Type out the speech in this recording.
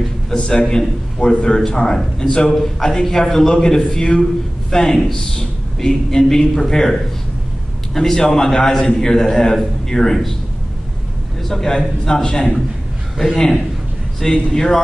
a second or third time. And so I think you have to look at a few things in being prepared. Let me see all my guys in here that have earrings. It's okay. It's not a shame. Raise your hand. See, you're